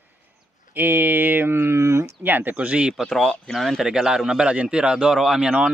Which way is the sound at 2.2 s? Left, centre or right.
Right.